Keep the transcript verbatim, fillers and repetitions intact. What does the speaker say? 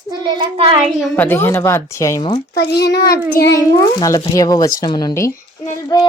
అపోస్తలుల కార్యములు పదిహేనవ అధ్యాయము పదిహేనవ అధ్యాయము నలభైవ వచనము నుండి నలభై.